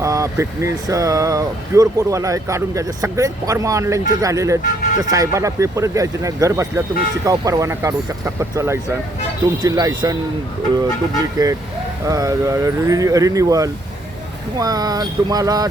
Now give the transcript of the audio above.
Fitness pure कोडवाला आहे, काढून घ्यायचं. सगळेच फॉर्म ऑनलाईनचे झालेले आहेत. तर साहेबाला पेपरच द्यायचे नाही. घर बसल्या तुम्ही शिकाव परवाना काढू शकता, कच्चं लायसन, तुमची licence duplicate, renewal किंवा तुम्हाला.